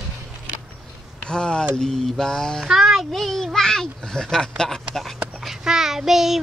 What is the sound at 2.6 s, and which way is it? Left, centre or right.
A child's voice, centre.